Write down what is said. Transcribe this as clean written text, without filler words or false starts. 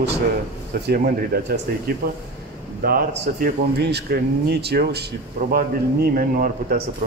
Să fie mândri de această echipă, dar să fie convinși că nici eu și probabil nimeni nu ar putea să